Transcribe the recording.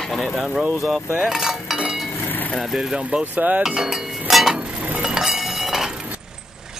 And it unrolls off that. And I did it on both sides.